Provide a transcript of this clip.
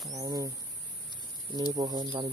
Nah, ini pohon vanili.